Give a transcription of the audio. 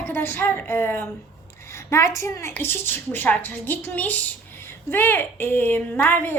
Arkadaşlar Mert'in işi çıkmış arkadaşlar. Gitmiş ve Merve.